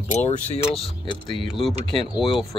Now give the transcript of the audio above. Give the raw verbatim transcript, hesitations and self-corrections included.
Blower seals, if the lubricant oil for